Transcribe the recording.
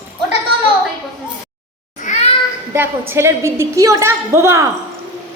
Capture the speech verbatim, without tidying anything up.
ওটা তোলো। দেখো ছেলের বৃদ্ধি কি ওটা বাবা।